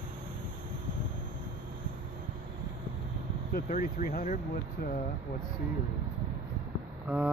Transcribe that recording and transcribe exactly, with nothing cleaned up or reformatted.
Is it thirty-three hundred? What, uh, what series? Uh,